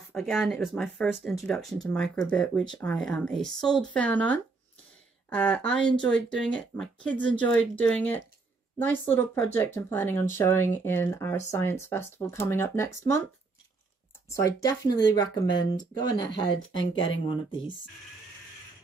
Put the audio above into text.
Again, it was my first introduction to Microbit, which I am a sold fan on. I enjoyed doing it. My kids enjoyed doing it. Nice little project I'm planning on showing in our science festival coming up next month. So I definitely recommend going ahead and getting one of these.